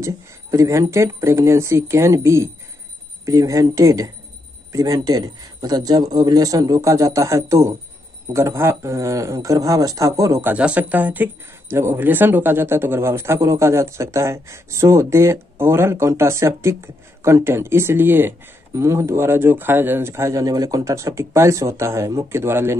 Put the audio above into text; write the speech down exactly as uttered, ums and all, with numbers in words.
Prevented pregnancy can be prevented prevented मतलब जब ovulation रोका जाता है तो गर्भा गर्भावस्था को रोका जा सकता है। ठीक, जब ओवुलेशन रोका जाता है तो गर्भावस्था को रोका जा सकता है। So they oral contraceptive content, इसलिए मुंह द्वारा जो खाया जा, खाए जाने वाले कॉन्ट्रासेप्टिव पाइल्स होता है मुख के द्वारा लेने।